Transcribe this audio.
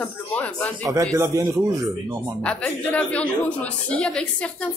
Simplement un vin d'été. Avec de la viande rouge, normalement. Avec de la viande rouge aussi, avec certains.